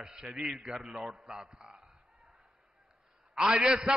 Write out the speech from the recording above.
शरीर घर लौटता था। आज ये सब।